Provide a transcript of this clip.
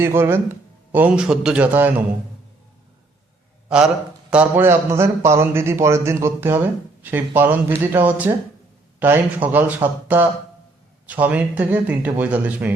করবেন ওং সদ্যোজাতায় নমঃ। আর তারপরে আপনাদের পালন বিধি পরের দিন করতে হবে। সেই পালন বিধিটা হচ্ছে টাইম সকাল 7টা 6 মিনিট থেকে 3টে 45 মিনিট।